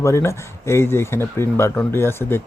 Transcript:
পারি না। এই যে এখানে প্রিন্ট বাটনটি আছে।